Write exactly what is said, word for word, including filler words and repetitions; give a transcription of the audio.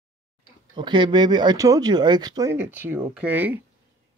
Okay, baby, I told you, I explained it to you, okay?